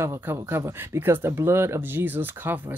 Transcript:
Cover, cover, cover, because the blood of Jesus covers.